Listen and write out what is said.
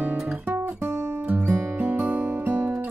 (no speech)